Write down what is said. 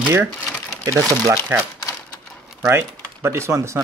Here, it has a black cap, right? But this one does not.